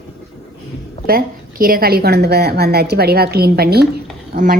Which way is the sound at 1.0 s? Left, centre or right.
Right.